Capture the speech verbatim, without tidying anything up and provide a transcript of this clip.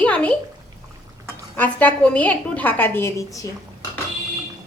আমি আঁচটা কমিয়ে একটু ঢাকা দিয়ে দিচ্ছি।